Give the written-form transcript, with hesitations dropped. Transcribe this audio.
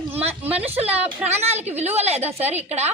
మనుషుల ప్రాణాలకి విలువ లేదా సార్ ఇక్కడ?